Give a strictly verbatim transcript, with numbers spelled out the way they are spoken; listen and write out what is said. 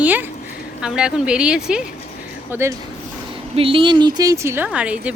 নিয়ে আমরা এখন বেরিয়েছি, ওদের বিল্ডিংয়ের নিচেই ছিল। আর এই যে।